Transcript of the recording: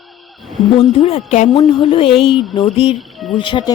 বন্ধুরা, কেমন হলো এই নদীর গুলশা?